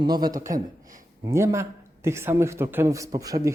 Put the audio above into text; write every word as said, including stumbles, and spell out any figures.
Nowe tokeny. Nie ma tych samych tokenów z poprzednich.